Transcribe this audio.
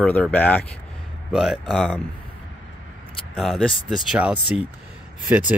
Further back, but this child seat fits